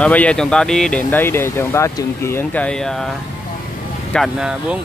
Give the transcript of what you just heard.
Bây giờ chúng ta đi đến đây để chúng ta chứng kiến cái cảnh buôn.